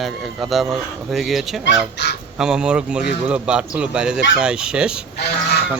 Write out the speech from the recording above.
কাদা হয়ে গিয়েছে। আর আমার মোরগ মুরগিগুলো বার্ড ফ্লু বাইরে প্রায় শেষ। এখন।